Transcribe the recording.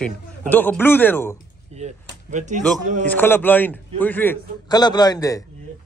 Look, blue there, though. Yeah, but it's look, he's colorblind. Which way? Colorblind there. Yeah.